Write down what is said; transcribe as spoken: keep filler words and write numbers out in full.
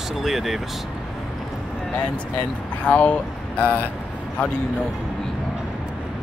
And Aaliyah Davis. And and how uh, how do you know who we are?